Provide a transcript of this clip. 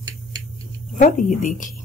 और ये देखिए।